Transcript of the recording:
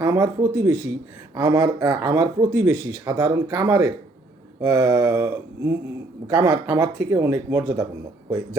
আমার প্রতিবেশী সাধারণ কামার আমার থেকে অনেক মর্যাদাপূর্ণ হয়ে।